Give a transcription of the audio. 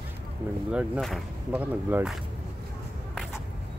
Nag-blurred na ka. Bakit nag-blurred?